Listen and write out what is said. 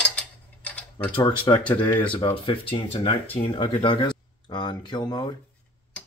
Our torque spec today is about 15 to 19 Ugga Duggas on kill mode.